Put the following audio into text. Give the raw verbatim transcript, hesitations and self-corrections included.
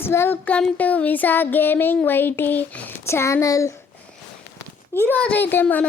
Welcome to Visa Gaming Y T channel. ఈరోజైతే మనం.